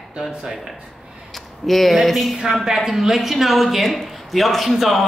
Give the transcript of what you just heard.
Don't say that. Yes. Let me come back and let you know again. The options are.